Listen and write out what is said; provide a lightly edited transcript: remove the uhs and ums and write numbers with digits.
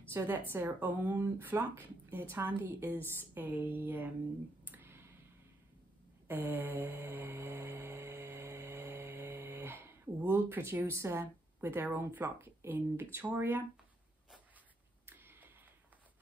So that's their own flock. Tarndie is a wool producer with their own flock in Victoria.